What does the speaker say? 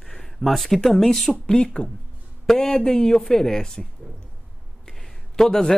mas que também suplicam, pedem e oferecem. Todas